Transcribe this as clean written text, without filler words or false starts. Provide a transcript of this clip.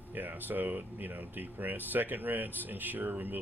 Yeah, so, you know, deep rinse. Second rinse, ensure removal.